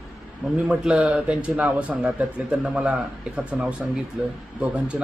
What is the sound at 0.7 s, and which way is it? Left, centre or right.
A man's voice, centre.